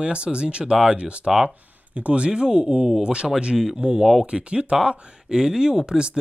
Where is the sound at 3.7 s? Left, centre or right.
Right.